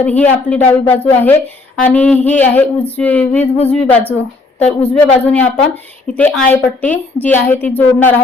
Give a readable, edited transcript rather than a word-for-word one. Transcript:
तर ही आपली डावी बाजू आहे आणि ही आहे उजवी बाजू. तर उजव्या बाजूने आपण इथे आय पट्टी जी आहे ती जोडणार आहोत.